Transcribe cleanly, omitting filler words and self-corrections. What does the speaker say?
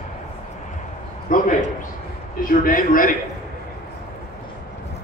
Drum majors, is your band ready?